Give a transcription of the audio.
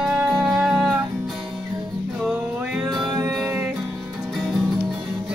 Ôi ơi.